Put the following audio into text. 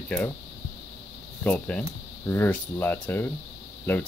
Go. Gulpin. Reverse Lotad.